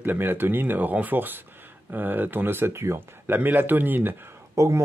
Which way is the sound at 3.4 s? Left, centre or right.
Right.